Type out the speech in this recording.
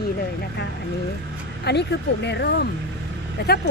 เลยนะคะ อันนี้คือปลูกในร่ม แต่ถ้าปลูก